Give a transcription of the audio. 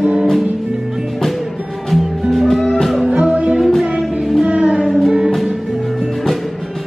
Oh, you make me nervous.